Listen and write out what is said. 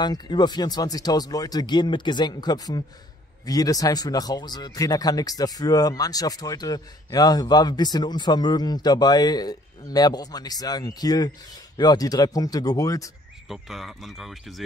Über 24.000 Leute gehen mit gesenkten Köpfen wie jedes Heimspiel nach Hause. Trainer kann nichts dafür. Mannschaft heute, ja, war ein bisschen Unvermögen dabei. Mehr braucht man nicht sagen. Kiel, ja, die 3 Punkte geholt. Ich glaube, da hat man, glaube ich, gesehen.